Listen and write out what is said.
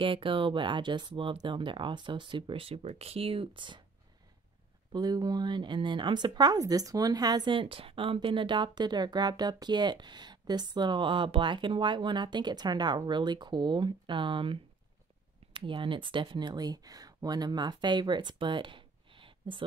Gecko, but I just love them. They're also super, super cute. Blue one. And then I'm surprised this one hasn't been adopted or grabbed up yet. This little black and white one, I think it turned out really cool. Yeah, and it's definitely one of my favorites, but this